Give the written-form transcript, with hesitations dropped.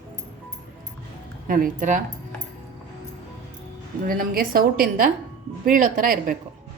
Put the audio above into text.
ನೋಡಿ, ಈ ಥರ ನೋಡಿ, ನಮಗೆ ಸೌಟಿಂದ ಬೀಳೋ ಥರ ಇರಬೇಕು.